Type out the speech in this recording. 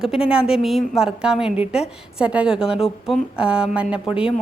പിന്നെ ഞാൻ അതേ മീൻ വറുക്കാൻ വേണ്ടിയിട്ട് സെറ്റാക്കി വെക്കുന്നുണ്ട്. ഉപ്പും മഞ്ഞപ്പൊടിയും.